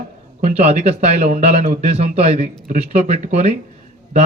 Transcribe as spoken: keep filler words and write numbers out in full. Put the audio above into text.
కొంచెం అధిక స్థాయిలో ఉండాలనే ఉద్దేశంతో ఇది దృష్టిలో పెట్టుకొని.